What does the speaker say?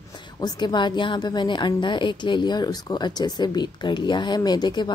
उसके बाद यहाँ पे मैंने अंडा एक ले लिया और उसको अच्छे से बीट कर लिया है। मैदे के।